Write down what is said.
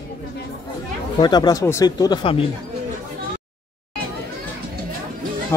Forte abraço pra você e toda a família.